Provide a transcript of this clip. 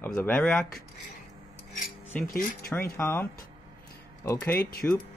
of the Variac. Simply turn it on. Okay, tube.